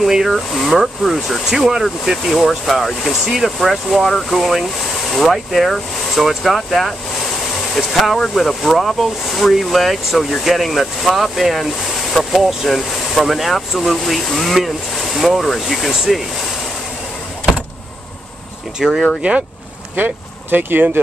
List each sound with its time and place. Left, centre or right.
0.0 s speech: centre
1.6 s speech: centre
2.2 s speech: centre
18.8 s speech: centre
20.0 s speech: right